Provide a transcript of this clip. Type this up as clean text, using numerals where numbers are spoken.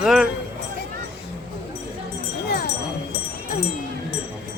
둘.